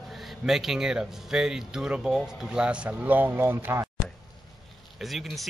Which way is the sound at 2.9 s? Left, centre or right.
Right.